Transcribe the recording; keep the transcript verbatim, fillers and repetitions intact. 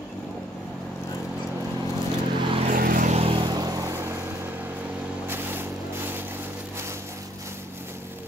(no speech)